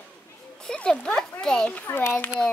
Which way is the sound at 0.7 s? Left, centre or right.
Centre.